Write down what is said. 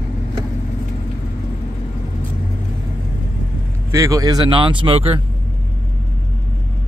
Vehicle is a non-smoker.